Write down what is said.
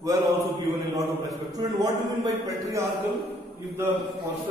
Were also given a lot of respect. Student, what do you mean by patriarchal? If the person